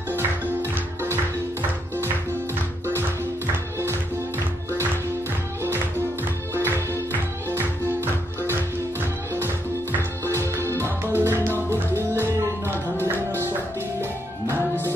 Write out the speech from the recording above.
न बलले न बुद्धिले न धनले न शक्तिले मानिस।